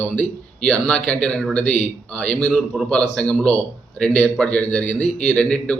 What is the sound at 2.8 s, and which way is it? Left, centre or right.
A man's voice, centre.